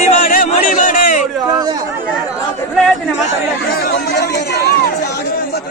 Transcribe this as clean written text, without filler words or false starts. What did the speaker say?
மாடு முனி மாடு.